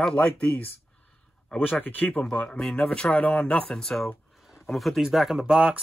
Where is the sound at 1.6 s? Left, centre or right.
Left.